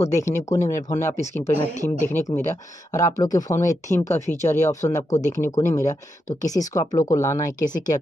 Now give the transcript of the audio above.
देखने को नहीं मेरे फ़ोन में, आप स्क्रीन पर मैं थीम देखने को मिला और आप लोग के फ़ोन में थीम का फीचर या ऑप्शन आपको देखने को नहीं मिला। तो कैसे इसको आप लोग को लाना है, कैसे क्या।